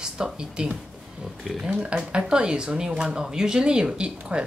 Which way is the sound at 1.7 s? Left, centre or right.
Centre.